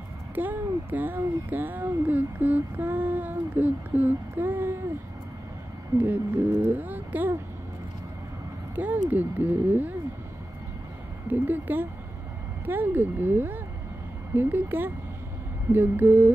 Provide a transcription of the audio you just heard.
Come, come, come, goo goo, come, goo goo, come. Goo goo, come. Come, goo goo. Goo goo, come. Come, goo goo. Goo goo, come. Goo goo.